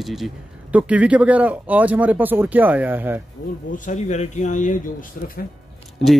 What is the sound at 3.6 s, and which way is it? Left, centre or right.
Speech, left.